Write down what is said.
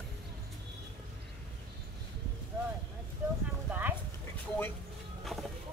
Rồi, mã số 27. Cuối.